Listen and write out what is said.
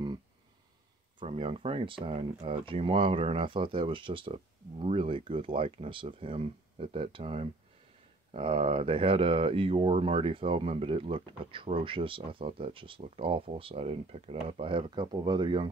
From Young Frankenstein, Gene Wilder, and I thought that was just a really good likeness of him at that time. They had a Igor Marty Feldman, but it looked atrocious. I thought that just looked awful, so I didn't pick it up. I have a couple of other Young